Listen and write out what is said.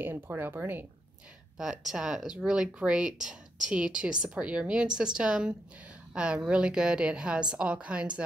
in Port Alberni. But it's really great tea to support your immune system. Really good. It has all kinds